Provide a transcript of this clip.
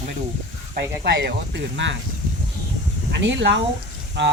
ไปดูไปใกล้ๆเดี๋ยวเขาตื่นมาก อันนี้เรา